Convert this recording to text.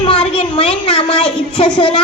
Morgan, mein Name ist Sona.